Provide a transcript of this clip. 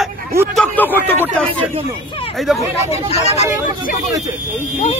উত্তপ্ত করতে করতে আসছে। এই দেখুন।